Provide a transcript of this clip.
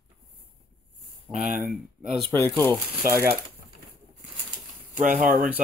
And that was pretty cool. So I got Bret Hart ringside.